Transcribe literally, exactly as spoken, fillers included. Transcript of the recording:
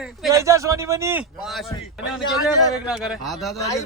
જઈ જા સોની બની. એને કેજે વિવેક ના કરે. હા.